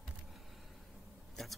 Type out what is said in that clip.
That's